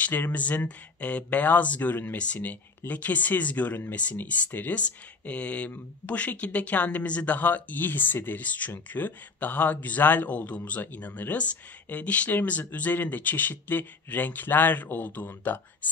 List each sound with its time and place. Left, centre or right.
0.0 s speech: left